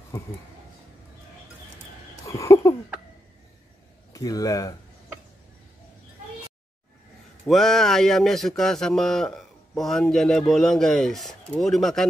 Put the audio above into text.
Gila. Wah, ayamnya suka sama pohon janda bolong guys. Oh, dimakan.